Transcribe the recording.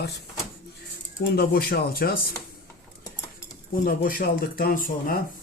Bunu da boşa alacağız. Bunu da boşaldıktan sonra.